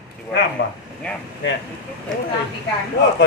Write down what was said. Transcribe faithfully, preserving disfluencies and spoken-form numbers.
งามว่ะ งาม เนี่ย ตามปีกาย โอ้